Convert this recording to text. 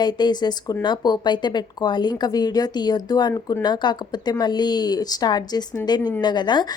అయితే వేసేసుకున్నా, పోపు అయితే పెట్టుకోవాలి. ఇంకా వీడియో తీయొద్దు అనుకున్నా, కాకపోతే మళ్ళీ స్టార్ట్ చేసిందే నిన్న కదా.